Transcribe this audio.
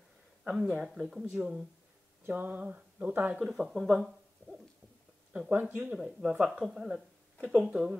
âm nhạc để cúng dường cho lỗ tai của Đức Phật, vân vân. Quán chiếu như vậy. Và Phật không phải là cái tôn tượng.